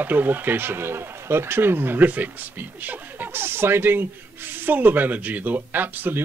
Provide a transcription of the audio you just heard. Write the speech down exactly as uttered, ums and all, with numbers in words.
Vocational. A terrific speech. Exciting, full of energy, though absolutely.